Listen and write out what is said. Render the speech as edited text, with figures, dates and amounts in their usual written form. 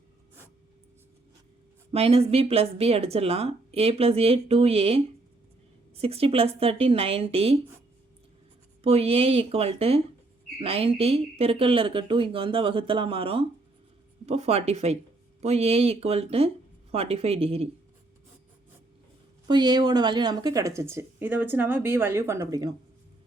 Minus B plus B அடிச்சிடலாம். A plus A 2A, 60 plus 30 90. இப்போது ஏ equal to 90, பெருக்கல்ல இருக்க two இங்கே வந்தால் வகுத்தலாக மாறும். இப்போ 45. இப்போது A equal to 45 degree. இப்போ ஏவோட வேல்யூ நமக்கு கிடச்சிச்சு. இதை வச்சு நம்ம பி வேல்யூ கண்டுபிடிக்கணும்.